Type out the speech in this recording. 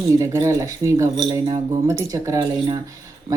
మీ దగ్గర లక్ష్మీ గవ్వలైనా, గోమతి చక్రాలైనా.